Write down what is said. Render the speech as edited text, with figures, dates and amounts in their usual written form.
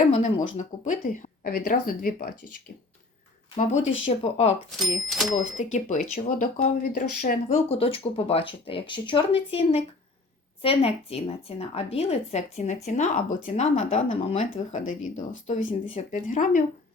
Не можна купити, а відразу дві пачечки. Мабуть, ще по акції було ось таке печиво до кави від Рошен. Ви у куточку побачите, якщо чорний цінник, це не акційна ціна, а білий – це акційна ціна або ціна на даний момент виходу відео. 185 грамів.